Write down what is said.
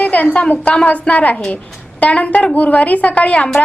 त्यांचा मुक्काम असणार आहे. त्यानंतर गुरुवारी सकाळी.